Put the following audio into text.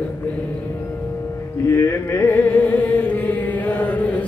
ये मेरी।